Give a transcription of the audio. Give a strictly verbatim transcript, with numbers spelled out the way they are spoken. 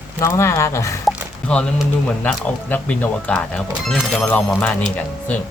น้องน่ารักอ่ะ ห่อนึงมันดูเหมือนนักเอานักบินอวกาศนะครับผมวันนี้ผมจะมาลองมาม่านี่กัน ซึ่ง